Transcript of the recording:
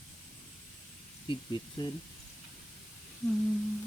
จิตปิดซึน